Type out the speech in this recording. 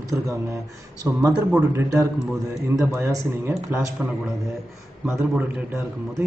கொடுத்துருக்காங்க. So mother board டெட்டாக இருக்கும்போது இந்த பயாஸை நீங்கள் ஃப்ளாஷ் பண்ணக்கூடாது. மதர் போர்டு டெட்டாக இருக்கும்போது.